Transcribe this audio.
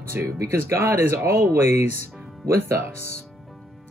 To, because God is always with us.